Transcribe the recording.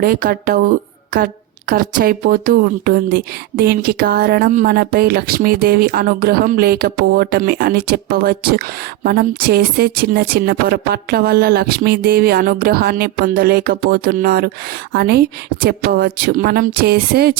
ఖర్చు అయిపోతూ ఉంటుంది. దీనికి కారణం మనపై లక్ష్మీదేవి అనుగ్రహం లేకపోవటమే అని చెప్పవచ్చు. మనం చేసే చిన్న చిన్న పొరపాట్ల వల్ల లక్ష్మీదేవి అనుగ్రహాన్ని పొందలేకపోతున్నారు అని చెప్పవచ్చు. మనం చేసే.